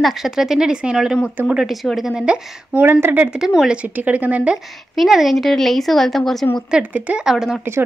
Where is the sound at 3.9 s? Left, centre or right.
Right.